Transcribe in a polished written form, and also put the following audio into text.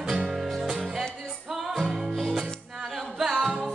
At this point, it's not about.